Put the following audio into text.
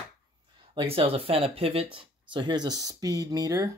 Like I said, I was a fan of Pivot. So here's a speed meter.